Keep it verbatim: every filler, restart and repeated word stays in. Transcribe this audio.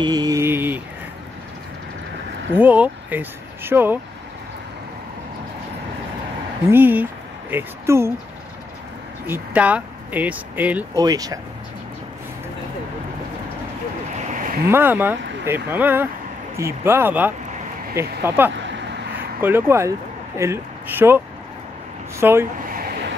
Y wo es yo, ni es tú y ta es él o ella. Mama es mamá y baba es papá. Con lo cual, el yo soy.